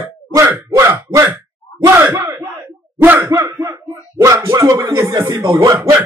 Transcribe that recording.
We, oya, we. Wewe. Wewe. Oya, mshtue mwenye jezi ya Simba huyo. Oya, we.